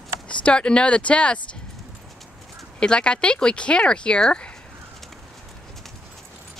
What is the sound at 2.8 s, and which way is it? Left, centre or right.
Speech, centre.